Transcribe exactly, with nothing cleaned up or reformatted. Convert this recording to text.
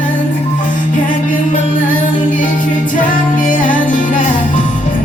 가끔 만나는 게 싫단 게 아니라.